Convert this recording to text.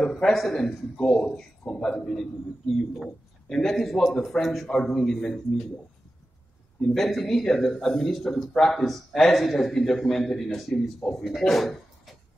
A precedent to gauge compatibility with EU law, and that is what the French are doing in Ventimiglia. In Ventimiglia, the administrative practice, as it has been documented in a series of reports,